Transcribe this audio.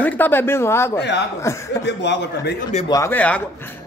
Que tá bebendo água. É água. Eu bebo água também. Eu bebo água, é água.